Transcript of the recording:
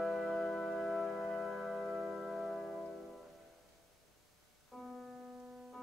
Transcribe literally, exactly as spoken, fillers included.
(no speech)